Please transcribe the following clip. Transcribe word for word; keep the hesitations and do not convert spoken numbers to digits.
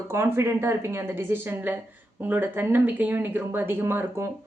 கான்ஃபிடென்ட்டாக இருப்பீங்க அந்த டிசிஷனில். உங்களோட தன்னம்பிக்கையும் இன்றைக்கி ரொம்ப அதிகமாக இருக்கும்.